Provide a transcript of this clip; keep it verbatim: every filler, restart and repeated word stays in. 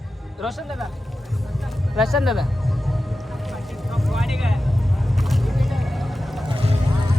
Roshan Dada, Prashant Dada.